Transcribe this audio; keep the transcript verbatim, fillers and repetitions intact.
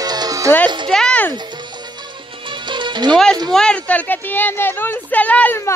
Let's dance. No es muerto el que tiene dulce el alma.